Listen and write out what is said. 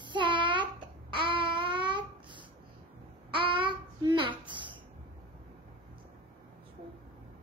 Sat at a mat.